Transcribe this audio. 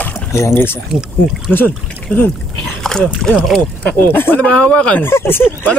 Ayan guys. Oh, nasan? Nasan? Ayan, oh. Paano ba hawakan? Paano?